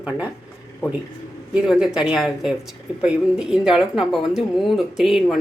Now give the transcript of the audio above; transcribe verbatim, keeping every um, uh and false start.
பண்ண பொடி. இது வந்து தனியாக வச்சு இப்போ வந்து இந்த அளவுக்கு நம்ம வந்து மூணு three in one.